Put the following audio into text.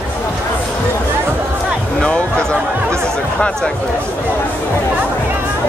No, because this is a contact lens.